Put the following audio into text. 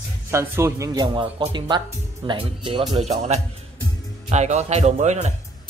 Sansui, những dòng có tiếng bass nặng thì bác lựa chọn ở đây. Đây có thấy độ mới nó này.